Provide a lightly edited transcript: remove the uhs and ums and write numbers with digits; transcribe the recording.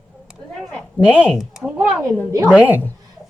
선생님, 네. 궁금한 게 있는데요. 네.